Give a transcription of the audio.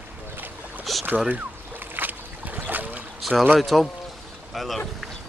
Strutting. Say hello, Tom. Hello.